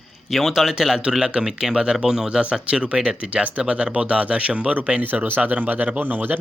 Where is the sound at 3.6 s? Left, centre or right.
Right.